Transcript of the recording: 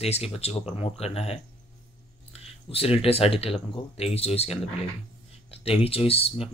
23 के बच्चे को प्रमोट करना है, उससे रिलेटेड सारी डिटेल अपन को 23-24 के अंदर मिलेगी। तो 23-24 में।